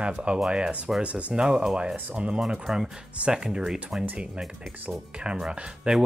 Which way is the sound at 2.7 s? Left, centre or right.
Centre.